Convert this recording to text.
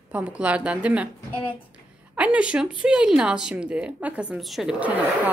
Pamuklardan değil mi? Evet. Anneşim suyu eline al şimdi. Makasımızı şöyle bir kenara.